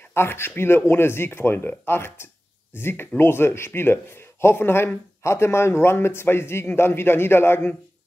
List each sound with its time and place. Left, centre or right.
0.1 s speech: left